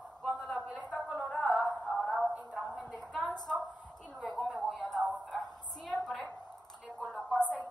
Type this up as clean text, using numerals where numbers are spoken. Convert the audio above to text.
Cuando la piel está colorada, ahora entramos en descanso y luego me voy a la otra. Siempre le coloco aceite.